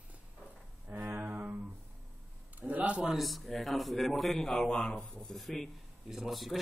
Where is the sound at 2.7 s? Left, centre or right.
Right.